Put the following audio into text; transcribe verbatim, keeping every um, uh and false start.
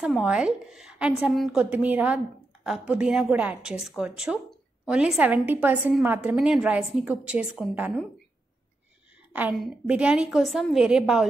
Some oil and some కొత్తిమీర, పుదీనా కూడా యాడ్ చేసుకోవచ్చు. Only seventy percent మాత్రమే నేను రైస్ని కుక్ చేసుకుంటాను. అండ్ బిర్యానీ కోసం వేరే బౌల్.